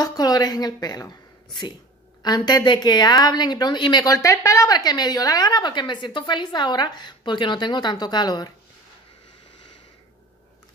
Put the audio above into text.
Dos colores en el pelo, sí. Antes de que hablen y pregunten, y me corté el pelo porque me dio la gana, porque me siento feliz ahora, porque no tengo tanto calor.